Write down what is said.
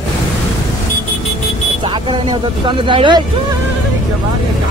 चाकरे नहीं होता तो।